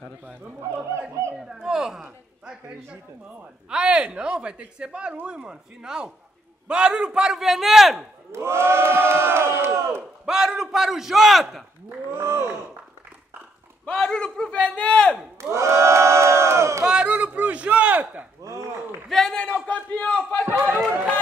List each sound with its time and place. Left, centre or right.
1.5 s a sound: centre
3.7 s speech: centre
8.3 s speech: right
10.2 s a man's voice: centre
12.2 s speech: right
13.8 s speech: centre
15.5 s crowd: right
16.8 s a sound: centre
19.0 s speech: centre
20.4 s speech: right